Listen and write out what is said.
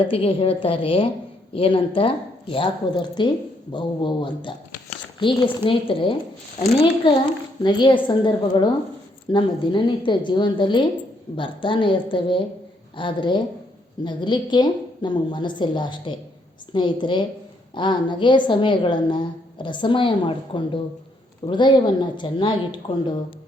ಗೆಳತಿಗೆ ಹೇಳ್ತಾರೆ ಏನಂತ, ಯಾಕೆ ಒದರ್ತಿ ಬೌ ಬೌ ಅಂತ. ಹೀಗೆ ಸ್ನೇಹಿತರೆ, ಅನೇಕ ನಗೆಯ ಸಂದರ್ಭಗಳು ನಮ್ಮ ದಿನನಿತ್ಯ ಜೀವನದಲ್ಲಿ ಬರ್ತಾನೆ ಇರ್ತವೆ. ಆದರೆ ನಗಲಿಕ್ಕೆ ನಮಗೆ ಮನಸ್ಸಿಲ್ಲ ಅಷ್ಟೇ. ಸ್ನೇಹಿತರೆ, ಆ ನಗೆಯ ಸಮಯಗಳನ್ನು ರಸಮಯ ಮಾಡಿಕೊಂಡು ಹೃದಯವನ್ನು ಚೆನ್ನಾಗಿಟ್ಕೊಂಡು.